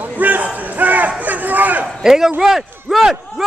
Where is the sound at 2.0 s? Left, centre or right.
Centre.